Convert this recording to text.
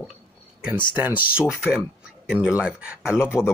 can stand so firm in your life. I love what the